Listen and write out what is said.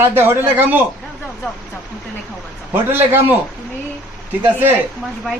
হোটেলে খামো। যাও যাও যাও যাও, হোটেলে খাও যাও। হোটেলে খামো। তুমি ঠিক আছে। এক মাস।